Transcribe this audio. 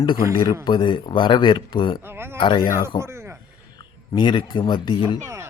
கண்டு கொண்டிருப்பது வரவேற்பு அறையாகும். நீருக்கு மத்தியில்.